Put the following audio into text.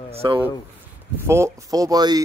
So 4 by